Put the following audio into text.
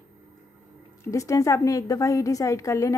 Distance आपने एक दफ़ा ही डिसाइड कर लेना।